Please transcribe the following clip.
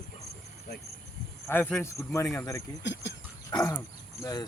Hi friends, good morning అందరికీ.